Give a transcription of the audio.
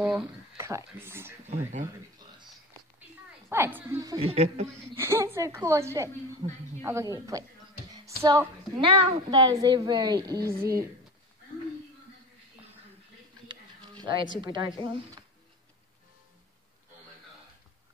Cuts. What? Yes. It's a cool trick. I'll go get a plate. So now that is a very easy. Sorry, it's super dark.